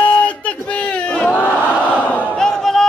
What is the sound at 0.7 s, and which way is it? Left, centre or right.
Crowd, left.